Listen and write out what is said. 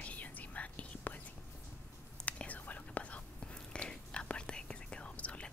Encima y pues sí, eso fue lo que pasó. Aparte de que se quedó obsoleto.